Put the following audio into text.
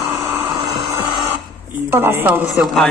E Coloração do seu cabelo.